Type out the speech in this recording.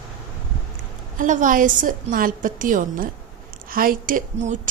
ആളുടെ വയസ്സ് 41, ഹൈറ്റ് 100.